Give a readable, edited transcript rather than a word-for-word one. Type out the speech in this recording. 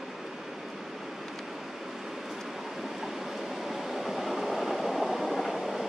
(no speech)